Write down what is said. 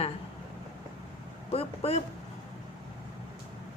ปึ๊บปึ๊บ